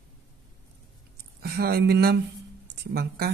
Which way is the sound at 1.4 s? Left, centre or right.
Right.